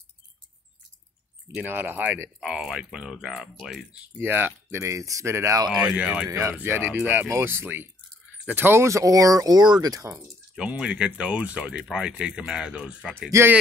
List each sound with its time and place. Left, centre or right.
1.7 s speech: right
2.4 s speech: centre
4.2 s speech: right
4.9 s speech: right
5.7 s speech: centre
6.2 s speech: right
6.6 s speech: right
7.2 s speech: right
8.8 s speech: right
10.8 s speech: centre
13.3 s speech: right